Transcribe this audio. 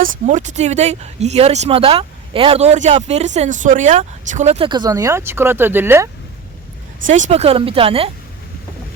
Murti TV'de yarışmada eğer doğru cevap verirseniz soruya çikolata kazanıyor. Çikolata ödüllü. Seç bakalım bir tane.